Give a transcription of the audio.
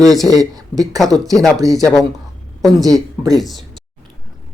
রয়েছে বিখ্যাত চেনা ব্রিজ এবং অঞ্জি ব্রিজ।